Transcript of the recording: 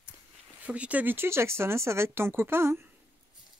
Faut que tu t'habitues, Jackson, hein, ça va être ton copain. Hein.